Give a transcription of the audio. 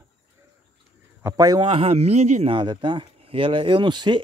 Rapaz, é uma raminha de nada, tá? Ela, eu não sei.